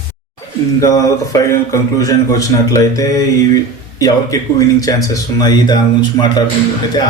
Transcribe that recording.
ఇంకా ఒక ఫైనల్ కంక్లూజన్కి వచ్చినట్లయితే, ఎవరికి ఎక్కువ విన్నింగ్ ఛాన్సెస్ ఉన్నాయి, దాని గురించి మాట్లాడుకున్నట్లయితే.